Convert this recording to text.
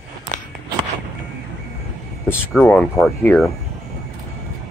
The screw-on part here.